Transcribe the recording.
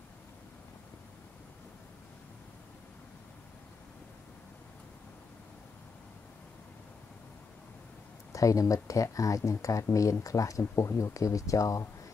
ថីនមិទ្ធៈអាចនឹងកើតមានខ្លះចំពោះយោគាវចរ។